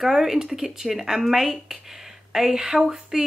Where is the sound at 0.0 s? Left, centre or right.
Centre.